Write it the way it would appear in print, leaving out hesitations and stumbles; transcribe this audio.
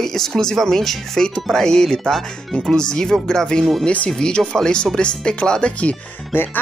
Exclusivamente feito para ele, tá? Inclusive eu gravei nesse vídeo, eu falei sobre esse teclado aqui, né?